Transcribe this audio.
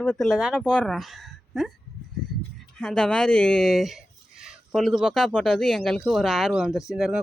ஆர்வத்தில் தானே போடுறோம். அந்த மாதிரி பொழுதுபோக்காக போட்டது எங்களுக்கு ஒரு ஆர்வம் வந்துருச்சு. இந்த.